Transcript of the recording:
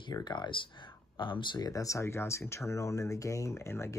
Here, guys. So yeah, that's how you guys can turn it on in the game. And again,